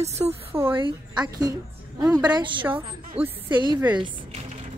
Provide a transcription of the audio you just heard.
Isso foi aqui um brechó, o Savers.